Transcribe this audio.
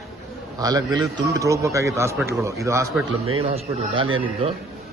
ಆ ಲೆಕ್ಕದಲ್ಲಿ ತುಂಬಿ ತುಳುಕ್ಬೇಕಾಗಿತ್ತು ಹಾಸ್ಪಿಟ್ಲ್ಗಳು. ಇದು hospital, main hospital ಡಾಲಿಯಾನಿಂದು.